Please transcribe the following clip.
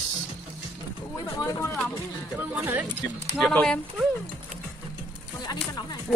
Ui bạn ơi, ngon lắm. Ngon thật đấy. Ngon không em? Mọi người ăn đi cho nóng này.